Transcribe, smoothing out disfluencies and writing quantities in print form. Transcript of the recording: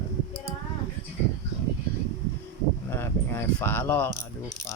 หน้าเป็นไงฝาลอกดูฝา